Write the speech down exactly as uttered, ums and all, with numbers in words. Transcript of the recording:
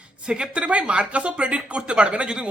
সেক্ষেত্রে ভাই মার্কাসও প্রেডিক্ট করতে পারবে না যদি।